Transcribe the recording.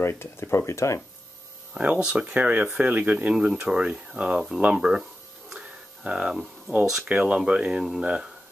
Right at the appropriate time. I also carry a fairly good inventory of lumber, all scale lumber in